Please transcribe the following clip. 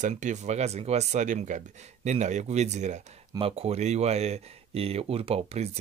ZANU PF vakazenge vasisade Mugabe nenhau yekuvedzera makore iwaye uri paupresident.